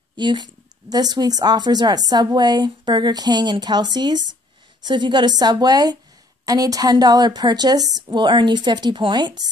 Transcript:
This week's offers are at Subway, Burger King, and Kelseys. So if you go to Subway, any $10 purchase will earn you 50 points.